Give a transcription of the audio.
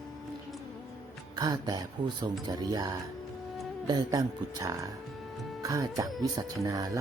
ข้าแต่ผู้ทรงจริยา ได้ตั้งปุจฉา ข้าจักวิสัชนา